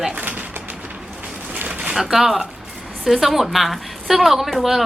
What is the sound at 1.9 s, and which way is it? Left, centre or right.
A woman's voice, centre.